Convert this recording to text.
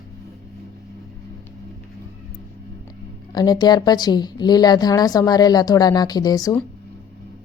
અને ત્યાર પછી લીલા ધાણા સમારેલા થોડા નાખી દઈશું.